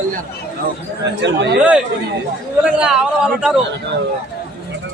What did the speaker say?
వాళ్ళు.